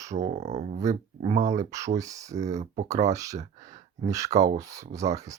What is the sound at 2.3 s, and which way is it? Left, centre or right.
Speech, right.